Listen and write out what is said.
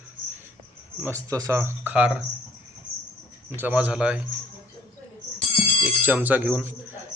मस्त असा खार जमा झाला आहे. एक चमचा घेऊन.